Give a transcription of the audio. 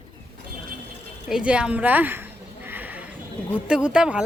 এই যে আমরা ঘুরতে ঘুরতে ভালো।